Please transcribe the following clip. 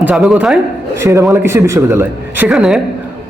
যাবে কোথায়? শেরেবাংলা কৃষি বিশ্ববিদ্যালয়। সেখানে।